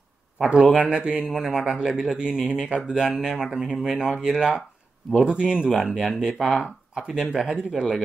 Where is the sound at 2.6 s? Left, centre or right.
Centre.